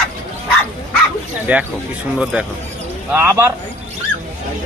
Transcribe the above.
দেখো কি সুন্দর দেখো। আবার।